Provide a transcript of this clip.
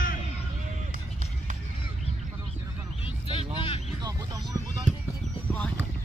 It's a long.